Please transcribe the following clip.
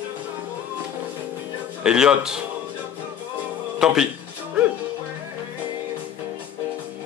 Elliot. Tant pis.